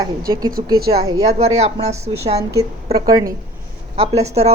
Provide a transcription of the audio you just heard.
आहे, जे की चुकीचे आहे. याद्वारे आपणास विषयांकित प्रकरणी आपल्या स्तरावर.